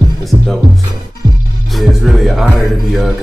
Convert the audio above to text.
It's a double, so yeah, it's really an honor to be